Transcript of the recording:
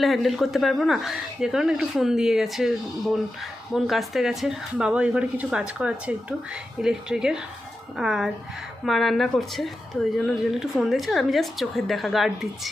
Handle করতে পারবো না, যে কারণে একটু ফোন দিয়ে গেছে বোন। বোন কাচতে গেছে, বাবা ওই ঘরে কিছু কাজ করাচ্ছে একটু ইলেকট্রিকের, আর মা রান্না করছে, তো ওই জন্য দুজনে একটু ফোন দিয়েছে, আর আমি জাস্ট চোখের দেখা গার্ড দিচ্ছি।